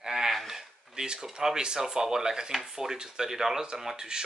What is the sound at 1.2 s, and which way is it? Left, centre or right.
Speech, centre.